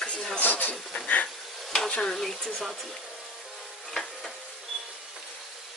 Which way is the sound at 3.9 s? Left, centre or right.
Centre.